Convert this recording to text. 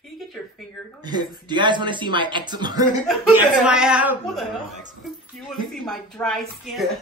Can you get your finger? Do you guys want to see my eczema? The eczema I have? What the hell? Do you want to see my dry skin?